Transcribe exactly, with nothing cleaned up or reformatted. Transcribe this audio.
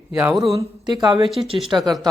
यावरून ते काव्याची चेष्टा करतात.